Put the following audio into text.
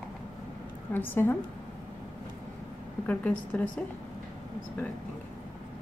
और इसे हम पकड़ कर इस तरह से इस पर रख देंगे।